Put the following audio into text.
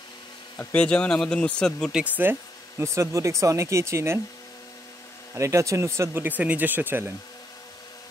আর পেয়ে যাবেন আমাদের নুসরাত বুটিক্সে। নুসরাত বুটিক্সে অনেকেই চিনেন। আর এটা হচ্ছে নুসরাত বুটিক্সের নিজস্ব চ্যানেল।